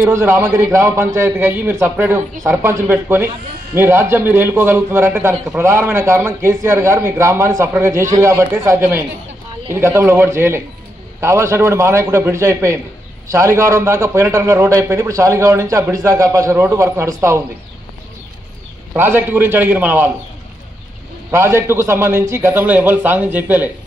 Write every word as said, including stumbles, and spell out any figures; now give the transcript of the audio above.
ఈరోజు రామగిరి గ్రామ పంచాయతీగా అయ్యి మీరు సపరేట్ సర్పంచ్ని పెట్టుకొని మీ రాజ్యం మీరు ఏలుకోగలుగుతున్నారంటే దానికి ప్రధానమైన కారణం కేసీఆర్ గారు మీ గ్రామాన్ని సపరేట్గా చేసిరు కాబట్టి సాధ్యమైంది. ఇది గతంలో కూడా చేయలే. కావాల్సినటువంటి మానాయకుడు బ్రిడ్జ్ అయిపోయింది. శాలిగౌరారం దాకా పోయిన టర్మ్లో రోడ్డు అయిపోయింది. ఇప్పుడు శాలిగౌరం నుంచి ఆ బ్రిడ్జ్ దాకా కావాల్సిన రోడ్డు వర్క్ నడుస్తూ ఉంది. ప్రాజెక్టు గురించి అడిగారు మన వాళ్ళు. ప్రాజెక్టుకు సంబంధించి గతంలో ఎవరు సాంగ్ చెప్పలే.